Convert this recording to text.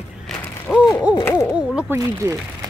Oh, oh, oh, oh, look what you did.